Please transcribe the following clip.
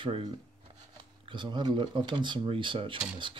Through, because I've had a look, I've done some research on this.